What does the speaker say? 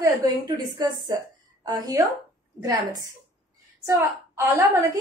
We are going to discuss here grammars. So అలా మనకి.